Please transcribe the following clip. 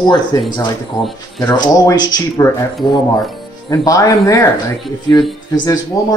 Four things I like to call them that are always cheaper at Walmart, and buy them there. Like if you, because there's Walmart.